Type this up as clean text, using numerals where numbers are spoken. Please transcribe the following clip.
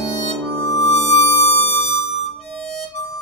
(no speech)